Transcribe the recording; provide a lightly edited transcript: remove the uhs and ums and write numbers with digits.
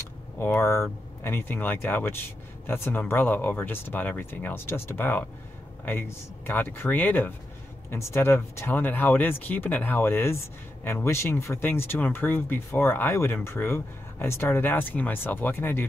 or anything like that, which that's an umbrella over just about everything else, just about. I got creative. Instead of telling it how it is, keeping it how it is, and wishing for things to improve before I would improve, I started asking myself, what can I do